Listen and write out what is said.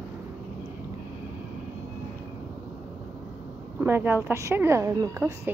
Mas ela tá chegando, que eu sei.